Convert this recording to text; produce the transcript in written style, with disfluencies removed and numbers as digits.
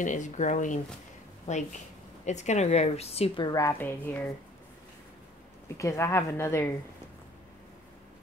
Is growing, like, it's gonna grow super rapid here because I have another.